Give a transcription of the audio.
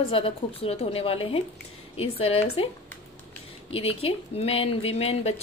ज़्यादा खूबसूरत होने वाले हैं इस तरह से। ये देखिए, मेन, वीमेन, बच्चे।